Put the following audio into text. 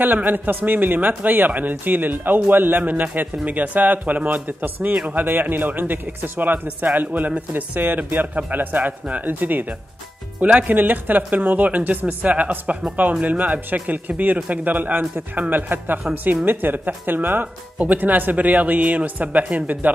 نتكلم عن التصميم اللي ما تغير عن الجيل الأول، لا من ناحية المقاسات ولا مواد التصنيع، وهذا يعني لو عندك اكسسوارات للساعة الأولى مثل السير بيركب على ساعتنا الجديدة. ولكن اللي اختلف في الموضوع ان جسم الساعة أصبح مقاوم للماء بشكل كبير، وتقدر الآن تتحمل حتى 50 متر تحت الماء، وبتناسب الرياضيين والسباحين بالدرجة.